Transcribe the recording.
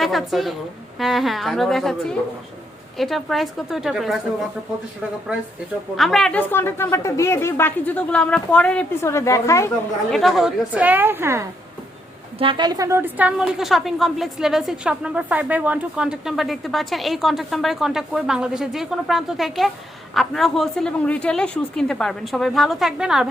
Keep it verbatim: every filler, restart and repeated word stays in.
দেখাচ্ছি। হ্যাঁ হ্যাঁ আমরা দেখাচ্ছি। এটা প্রাইস কত? এটা প্রাইস এটা প্রাইস মাত্র পঁচিশশো টাকা প্রাইস। এটা আমরা অ্যাড্রেস, কন্ট্যাক্ট নাম্বারটা দিয়ে দিই, বাকি জুতোগুলো আমরা পরের এপিসোডে দেখাই। এটা হচ্ছে, হ্যাঁ, Dhaka elephant road, eastern Mallika shopping complex, level six, shop number five by one two. Contact number দেখতে পাচ্ছেন। এই কন্ট্যাক্ট নাম্বারে কন্ট্যাক্ট করে বাংলাদেশের যে কোনো প্রান্ত থেকে আপনারা হোলসেল এবং রিটেলে শুজ কিনতে পারবেন। সবাই ভালো থাকবেন আর।